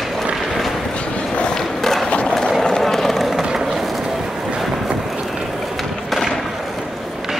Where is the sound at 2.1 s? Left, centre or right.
Left.